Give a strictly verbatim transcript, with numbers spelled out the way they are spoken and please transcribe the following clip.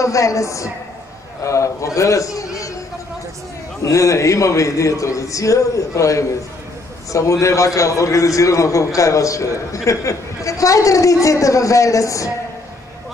Велес? А, во Велес? Не, не, имаме и ние традиција, ја правиме. Само не вака организирано како кај вас што е. Каква е традицията във Велес?